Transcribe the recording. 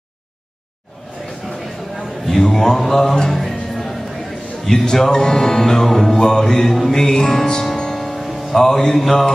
You want love, you don't know what it means. All you know.